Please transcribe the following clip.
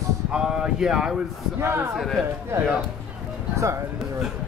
Yeah, I was in it. Yeah. Sorry, I didn't interrupt.